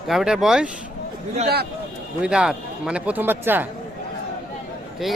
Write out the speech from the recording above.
গাভীটার বয়স দুই দাঁত, মানে প্রথম বাচ্চা। ঠিক।